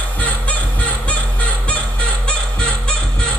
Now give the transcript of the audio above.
(no speech)